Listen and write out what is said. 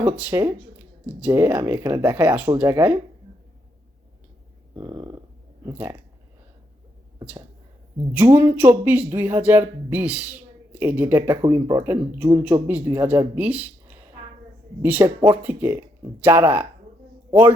হচ্ছে যে আমি এখানে দেখাই আসল জায়গায়। হ্যাঁ, আচ্ছা, জুন 24, 2020, এই ডেটাটা খুব ইম্পর্ট্যান্ট। জুন 24, 2020, 20-এর পর থেকে যারা অল